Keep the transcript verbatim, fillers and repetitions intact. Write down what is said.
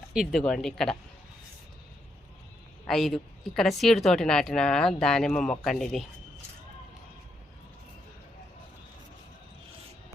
ఇదిగోండి ఇక్కడ ఐదు. ఇక్కడ సీడ్ తోటి నాటిన దానిమ్మ మొక్క అండి ఇది.